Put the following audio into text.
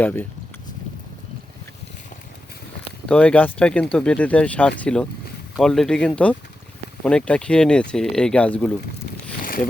যাবে। তো এই গাছটা কিন্তু বেডেতে সার ছিল, অলরেডি কিন্তু অনেকটা খেয়ে নিয়েছে এই গাছগুলো।